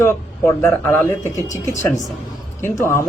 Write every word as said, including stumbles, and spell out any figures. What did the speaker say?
পর্দার আড়ালে থেকে চিকিৎসা নিছেন, কিন্তু।